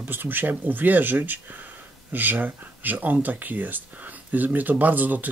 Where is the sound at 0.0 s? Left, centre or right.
Right.